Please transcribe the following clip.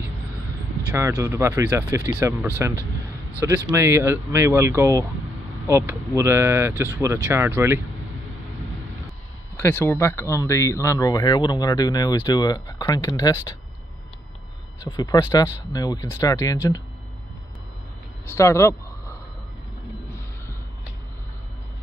Charge of the battery's at 57%, so this may well go up with just with a charge really. Okay, so we're back on the Land Rover here. What I'm going to do now is do a cranking test. So if we press that, now we can start the engine. Start it up.